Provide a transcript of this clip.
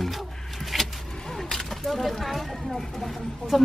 Co?